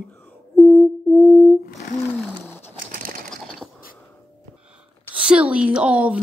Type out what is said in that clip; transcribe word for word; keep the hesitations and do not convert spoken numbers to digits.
Ooh, ooh. Silly old.